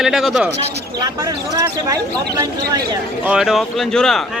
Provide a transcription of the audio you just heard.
এটা কত? লাভবারের জোড়া আছে ভাই, অফলাইন জোড়া এটা। ও, এটা অফলাইন জোড়া।